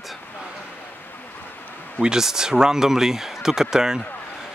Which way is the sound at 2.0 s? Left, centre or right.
Centre.